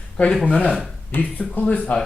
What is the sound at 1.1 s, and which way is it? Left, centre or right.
Speech, left.